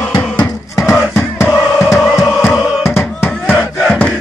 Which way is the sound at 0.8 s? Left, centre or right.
Centre.